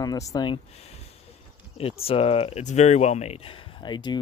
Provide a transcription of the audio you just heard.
On this thing, it's very well made. I do